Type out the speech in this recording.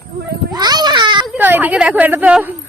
তো এদিকে দেখো, এটা তো।